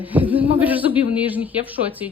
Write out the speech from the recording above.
Нема більше зубів нижніх, я в шоці.